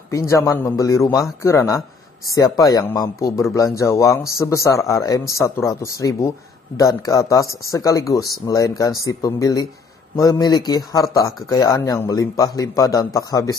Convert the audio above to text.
Pinjaman membeli rumah kerana siapa yang mampu berbelanja wang sebesar RM100,000 dan ke atas sekaligus, melainkan si pembeli memiliki harta kekayaan yang melimpah-limpah dan tak habis.